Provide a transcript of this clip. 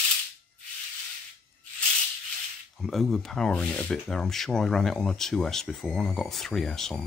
I'm overpowering it a bit there. I'm sure I ran it on a 2S before and I got a 3S on